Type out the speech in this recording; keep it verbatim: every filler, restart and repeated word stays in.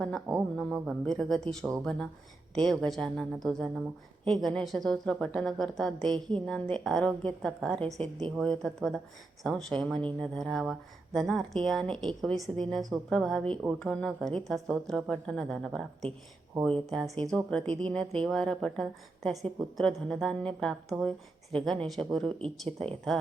ओम नमो गंभीर गती शोभना देव गजानन तुझ नमो. हे गणेश स्तोत्र पठन करता देही नांदे आरोग्यता कार्य सिद्धी होय तत्वदा संशय मनी न धरावा. धनार्थी याने एकवीस दिन सुप्रभावी उठून करिता स्तोत्र पठन धनप्राप्ती होय त्यासी. जो प्रतिदिन त्रिवार पठन त्यासी पुत्र धनधान्य प्राप्त होय. श्री गणेश पूर्वी इच्छित यथा.